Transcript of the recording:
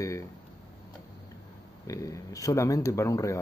Solamente para un regalo.